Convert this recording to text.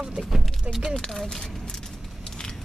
طقني.